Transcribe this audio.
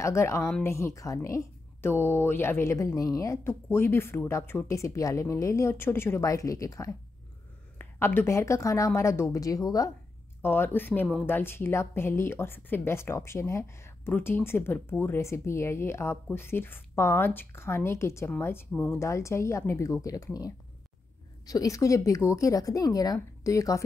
अगर आम नहीं खाने तो ये अवेलेबल नहीं है तो कोई भी फ्रूट आप छोटे से प्याले में ले लें और छोटे छोटे बाइट लेके खाएं। अब दोपहर का खाना हमारा 2 बजे होगा और उसमें मूंग दाल चीला पहली और सबसे बेस्ट ऑप्शन है। प्रोटीन से भरपूर रेसिपी है ये। आपको सिर्फ 5 खाने के चम्मच मूंग दाल चाहिए, आपने भिगो के रखनी है। सो इसको जब भिगो के रख देंगे ना तो ये काफ़ी।